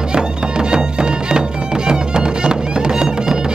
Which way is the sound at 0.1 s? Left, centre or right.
Right.